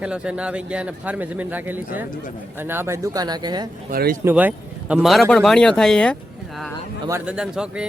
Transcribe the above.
રાખેલો છે ના આવી ગયા અને ફાર્મે જમીન રાખેલી છે. અને આ ભાઈ દુકાન આકે છે મારા વિષ્ણુભાઈ. મારો પણ ભાણિયો થાય છે, અમારા દાદાની છોકરી.